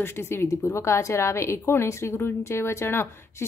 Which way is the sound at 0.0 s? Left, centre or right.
Left.